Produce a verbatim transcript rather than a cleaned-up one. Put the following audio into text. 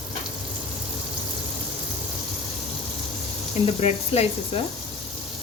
இந்த ப்ரெட் ஸ்லைசஸை.